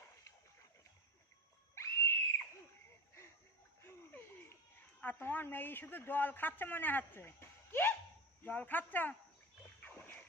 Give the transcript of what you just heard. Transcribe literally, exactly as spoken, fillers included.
আর তোমার মেয়ে শুধু জল খাচ্ছে মনে হচ্ছে। কি? জল খাচ্ছ?